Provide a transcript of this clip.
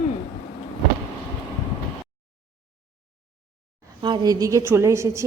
আর এদিকে চলে এসেছি।